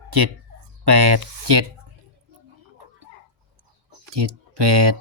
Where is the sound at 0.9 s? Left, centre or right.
Right.